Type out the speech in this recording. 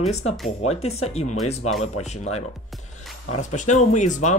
Корисна, погодьтеся, і ми з вами починаємо. А розпочнемо ми із вами.